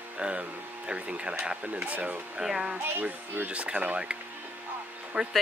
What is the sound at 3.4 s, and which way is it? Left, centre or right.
Speech, right.